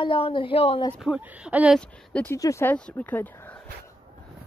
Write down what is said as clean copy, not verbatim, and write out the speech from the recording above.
On the hill unless the teacher says we could.